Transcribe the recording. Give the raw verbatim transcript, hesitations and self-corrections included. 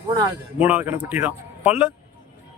மூணாவது. மூணாவது கண்ணுக்குட்டி தான். பல்லு?